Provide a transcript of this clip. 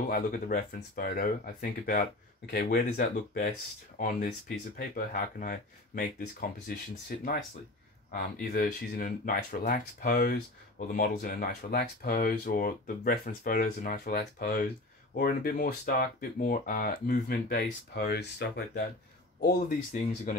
I look at the reference photo, I think about, okay, where does that look best on this piece of paper? How can I make this composition sit nicely? Either she's in a nice relaxed pose, or the model's in a nice relaxed pose, or the reference photo is a nice relaxed pose, or in a bit more stark, bit more movement-based pose, stuff like that. All of these things are going